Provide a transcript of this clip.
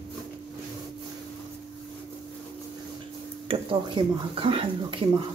قطعوه كيما هكا، حلو كيما.